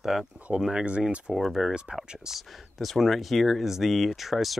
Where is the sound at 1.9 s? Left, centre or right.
Centre.